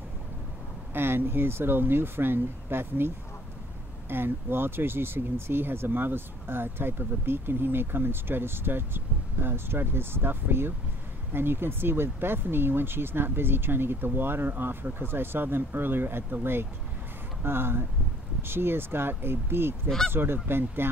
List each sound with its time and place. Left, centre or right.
0.9 s speech: right
4.1 s speech: right